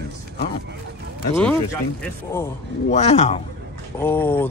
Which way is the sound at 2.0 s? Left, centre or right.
Centre.